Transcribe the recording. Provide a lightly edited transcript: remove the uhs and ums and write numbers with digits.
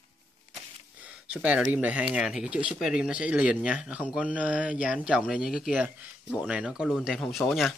Super Dream đời 2000 thì cái chữ Super Dream nó sẽ liền nha, nó không có dán chồng lên như cái kia. Bộ này nó có luôn tem thông số nha.